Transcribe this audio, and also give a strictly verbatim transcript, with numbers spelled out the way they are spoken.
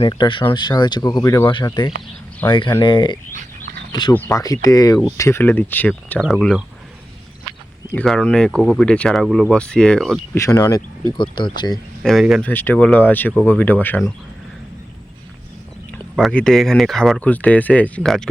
একটা সমস্যা হয়েছে কোকোপিটে বসাতে, এখানে কিছু পাখিতে উঠিয়ে ফেলে দিচ্ছে চারাগুলো। এই কারণে কোকোপিটের চারাগুলো বসিয়ে ওর পিছনে অনেক ই করতে হচ্ছে। আমেরিকান ফেস্টিভ্যালও আছে কোকোপিটে বসানো। পাখিতে এখানে খাবার খুঁজতে এসে গাছগুলো।